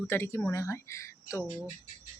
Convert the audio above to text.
2 তারিখই মনে হয়। তো।